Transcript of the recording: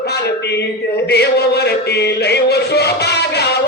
खालती देववरती लैव शोभा.